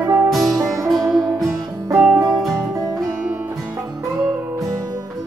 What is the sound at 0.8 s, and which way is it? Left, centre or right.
Music, centre.